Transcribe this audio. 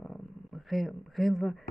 ღელვა.